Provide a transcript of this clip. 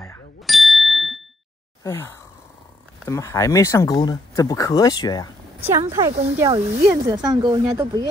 呀！哎呀，怎么还没上钩呢？这不科学呀！姜太公钓鱼，愿者上钩，人家都不愿。